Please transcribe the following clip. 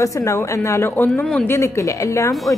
ഉണ്ടാവും, എന്നാലും ഒന്നും മുന്തി നിൽക്കില്ല, എല്ലാം.